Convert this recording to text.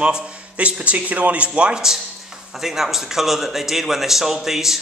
Off. This particular one is white. I think that was the colour that they did when they sold these.